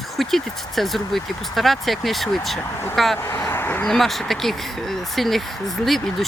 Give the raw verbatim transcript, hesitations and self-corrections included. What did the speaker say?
Хотіти це зробити і постаратися якнайшвидше, поки нема ще таких сильних злив і дощів.